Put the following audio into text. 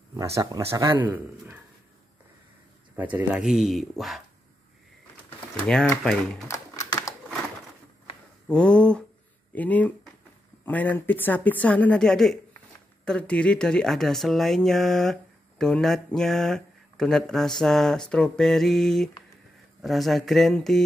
Masak-masakan. Coba cari lagi. Wah, ini apa ini? Oh, ini mainan pizza-pizzanan adik-adik. Terdiri dari ada selainya, donatnya, donat rasa stroberi, rasa green tea.